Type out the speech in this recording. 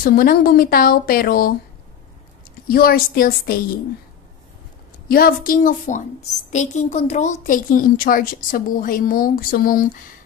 Gusto mo nang bumitaw pero you are still staying. You have King of Wands, taking control, taking in charge sa buhay mo. Gusto mong